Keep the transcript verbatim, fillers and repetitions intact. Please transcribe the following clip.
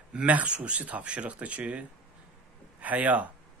Məxsusi tapşırıqdır ki, həya.